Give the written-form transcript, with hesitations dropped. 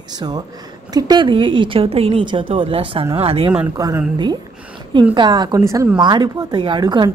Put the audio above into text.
So తిట్టేది ఈ చెవితో విని ఈ చెవితో వదిలేస్తాను, అదేమనుకోనుంది. ఇంకా కొన్నిసార్లు మాడిపోతాయి అడుగు.